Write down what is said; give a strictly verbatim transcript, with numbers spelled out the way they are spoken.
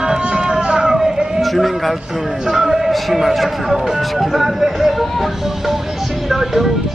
주민 갈등 심화시키고 시키는.